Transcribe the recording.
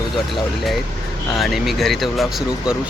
वाटे लावलेले आहेत आणि मी घरी तर व्लॉग सुरू करू.